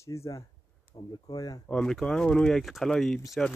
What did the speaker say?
چیزه، آمریکایه. آمریکا، اونو یک قلعه بسیار.